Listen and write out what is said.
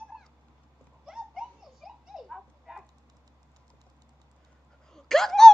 Как?